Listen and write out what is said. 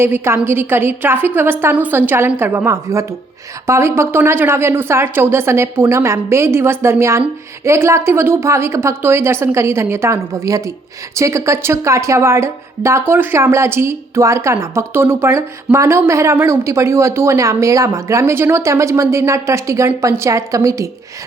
એવી કામગીરી કરી ટ્રાફિક વ્યવસ્થાનું સંચાલન કરવામાં આવ્યું હતું. ભાવિક ભક્તોના જણાવ્યા અનુસાર ચૌદસ અને પૂનમ એમ 2 દિવસ દરમિયાન 1 લાખથી વધુ ભાવિક ભક્તોએ દર્શન કરી ધન્યતા અનુભવી હતી. છેક કચ્છ, કાઠિયાવાડ, ડાકોર, શામળાજી, દ્વારકાના ભક્તોનું પણ માનવ મહેરામણ ઉમટી પડ્યું હતું અને આ મેળામાં ગ્રામ્યજનો તેમજ મંદિરના ટ્રસ્ટીગણ, પંચાયત કમિટી.